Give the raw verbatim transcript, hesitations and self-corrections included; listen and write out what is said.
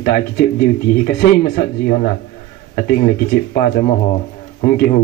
Ta ki chep diu ti hi ka sei ma sat ji hona ating le ki chep pa cha ma ho hung ki ho.